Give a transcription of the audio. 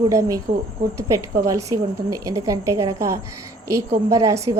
కూడా మీకు గుర్తుపెట్టుకోవాల్సి ఉంటుంది. ఎందుకంటే కనుక ఈ కుంభరాశి.